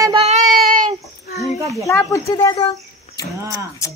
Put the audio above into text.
Bye. ला पुच्ची दे दो। हाँ।